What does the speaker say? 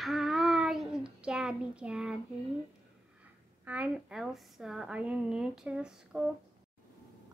Hi, Gabby Gabby. I'm Elsa. Are you new to the school?